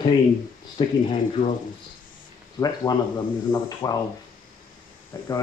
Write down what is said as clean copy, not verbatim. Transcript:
Sticking hand drills. So that's one of them. There's another 12 that go.